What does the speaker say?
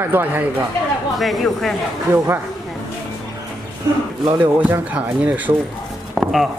卖多少钱一个？卖6块。 6块。老刘，我想看看你的手。啊。